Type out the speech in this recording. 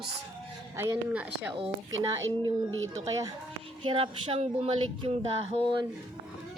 Ayan nga siya, oh. Kinain yung dito. Kaya hirap siyang bumalik yung dahon.